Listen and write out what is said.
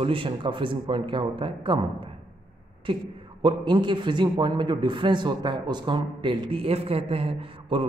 Solution का freezing point क्या होता है, कम होता है, ठीक। और इनके फ्रीजिंग पॉइंट में जो डिफरेंस होता है उसको हम del T F कहते हैं। और